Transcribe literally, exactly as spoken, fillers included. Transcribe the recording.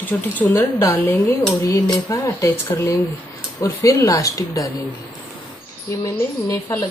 छोटी चुनर डाल लेंगे और ये नेफा अटैच कर लेंगे और फिर लास्टिक डालेंगे। ये मैंने नेफा लगा।